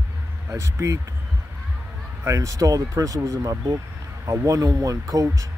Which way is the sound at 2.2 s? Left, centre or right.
Right.